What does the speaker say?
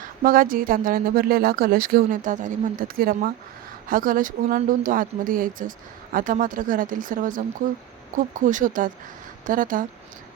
मग आजी तांदळाने भरलेला कलश घेऊन येतात आणि म्हणतात की रमा, हा कलश ओलांडून तो आतमध्ये यायचंस. आता मात्र घरातील सर्वजण खूप खूप खुश होतात. तर आता.